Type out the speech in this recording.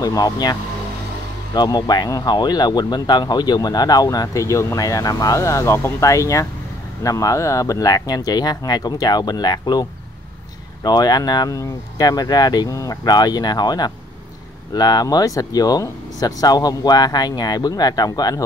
11 nha. Rồi một bạn hỏi là Quỳnh Minh Tân hỏi vườn mình ở đâu nè, thì vườn này là nằm ở Gò Công Tây nha, nằm ở Bình Lạc nha anh chị ha, ngay cổng chào Bình Lạc luôn. Rồi anh camera điện mặt trời gì nè hỏi nè, là mới xịt dưỡng, xịt sau hôm qua 2 ngày bứng ra trồng có ảnh hưởng.